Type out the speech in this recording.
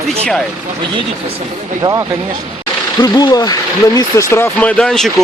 Отвечает. Вы едете с ним? Да, конечно. Прибула на місце штрафмайданчику.